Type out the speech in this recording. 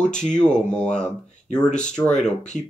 Woe to you, O Moab! You are destroyed, O people.